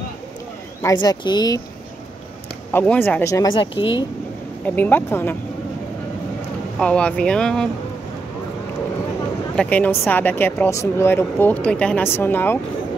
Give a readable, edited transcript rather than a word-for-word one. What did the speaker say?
Mas aqui, algumas áreas, né? Mas aqui é bem bacana. Ó, o avião. Pra quem não sabe, aqui é próximo do aeroporto internacional.